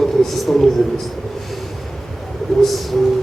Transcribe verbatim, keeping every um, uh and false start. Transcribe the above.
Систему в області. Ось. е,